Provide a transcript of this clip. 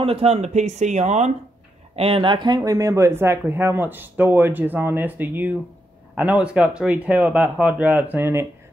I'm going to turn the PC on, and I can't remember exactly how much storage is on this. I know it's got 3 terabyte hard drives in it.